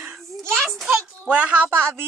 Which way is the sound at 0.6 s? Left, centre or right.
Centre.